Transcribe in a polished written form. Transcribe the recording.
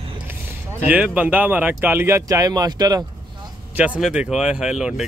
ये बंदा हमारा कालिया चाय मास्टर, चश्मे देखो आए है लौंडे।